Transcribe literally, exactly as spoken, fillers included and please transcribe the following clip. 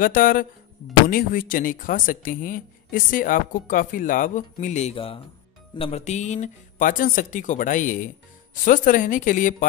लगातार भुने हुए चने खा सकते हैं, इससे आपको काफ़ी लाभ मिलेगा। नंबर तीन, पाचन शक्ति को बढ़ाइए। स्वस्थ रहने के लिए।